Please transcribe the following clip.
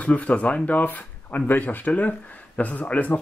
Lüfter sein darf, an welcher Stelle. Das ist alles noch